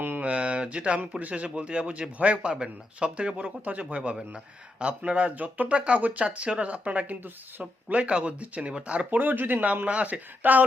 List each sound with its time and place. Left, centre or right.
0.2 s a sound: right
1.5 s speech: right
5.7 s speech: right
9.1 s speech: right
9.8 s speech: right